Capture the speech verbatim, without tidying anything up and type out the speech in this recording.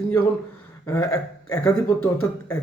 তিনি যখন এক একাধিপত্য অর্থাৎ।